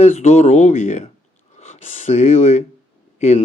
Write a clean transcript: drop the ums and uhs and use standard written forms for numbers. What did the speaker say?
Здоров'я, сили і.